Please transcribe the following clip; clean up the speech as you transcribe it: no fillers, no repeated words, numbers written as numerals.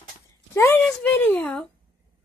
Share this video.